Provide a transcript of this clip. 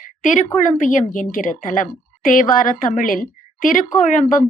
திருக்கொழும்பியம் என்கிற தலம். தேவார தமிழில் திருக்கோழம்பம்